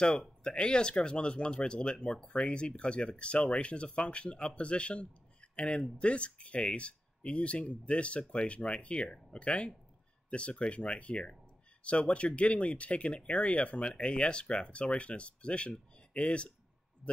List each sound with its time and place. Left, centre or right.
0.4 s speech: left